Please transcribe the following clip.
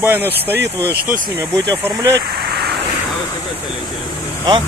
Комбайна стоит, вы что с ними будете оформлять? А вы с какой целью интересуетесь? А?